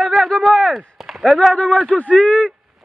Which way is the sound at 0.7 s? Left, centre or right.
Centre.